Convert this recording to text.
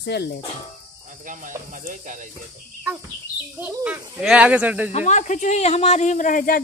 से लेते। ए आगे सट। हमार खिचड़ी हमारी ही में रह जा।